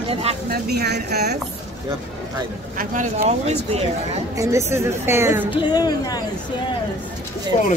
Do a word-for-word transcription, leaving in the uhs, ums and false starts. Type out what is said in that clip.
And Ahmed behind us. Yep. Hi. Ahmed is always there. And this is the fam. It's clear and nice, yes.